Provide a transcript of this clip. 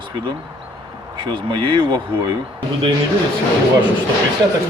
Досвідом, що з моєю вагою Людей не вірять, скільки важу 150, так.